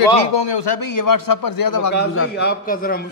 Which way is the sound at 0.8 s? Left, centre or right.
Left.